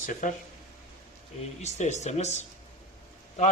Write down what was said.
Sefer ister istemez daha